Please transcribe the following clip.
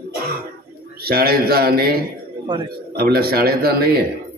शाळेचा आणि आपल्या शाळेचा नाही आहे.